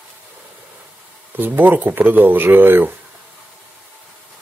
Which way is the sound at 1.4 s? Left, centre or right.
Right.